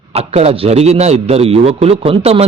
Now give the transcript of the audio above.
అక్కడ జరిగిన ఇద్దరు యువకులు కొంతమంది.